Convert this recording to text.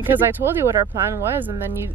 Because I told you what our plan was, and then you